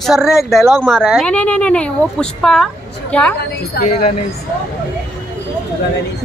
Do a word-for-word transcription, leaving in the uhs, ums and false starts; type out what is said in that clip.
Sir ने एक dialogue मारा है। नहीं नहीं नहीं नहीं नहीं वो पुष्पा क्या? झुकेगा नहीं.